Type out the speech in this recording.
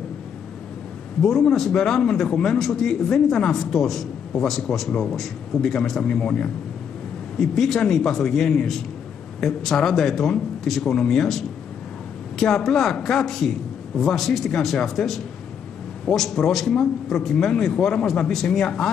Μπορούμε να συμπεράνουμε ενδεχομένως ότι δεν ήταν αυτός ο βασικός λόγος που μπήκαμε στα μνημόνια. Υπήρξαν οι παθογένειες 40 ετών της οικονομίας και απλά κάποιοι βασίστηκαν σε αυτές ως πρόσχημα προκειμένου η χώρα μας να μπει σε μια